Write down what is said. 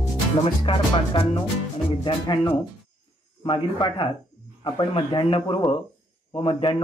नमस्कार पालकांनो आणि विद्यार्थ्यांनो, मागील पाठात आपण मध्यान्हपूर्व व मध्यान्ह.